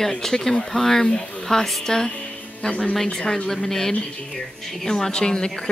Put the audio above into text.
Got chicken parm, pasta, got my Mike's Hard Lemonade, and watching the